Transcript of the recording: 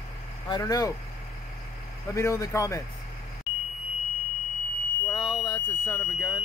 I don't know. Let me know in the comments. Well, that's a son of a gun.